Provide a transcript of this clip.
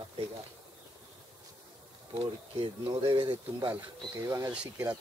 Pegar, porque no debes de tumbarla, porque ellos van a decir que la